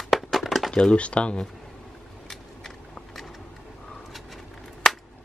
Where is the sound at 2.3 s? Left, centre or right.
Centre.